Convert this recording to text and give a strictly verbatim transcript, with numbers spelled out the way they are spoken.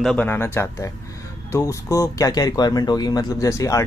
बनाना चाहता है तो उसको क्या क्या रिक्वायरमेंट होगी, मतलब जैसे आर।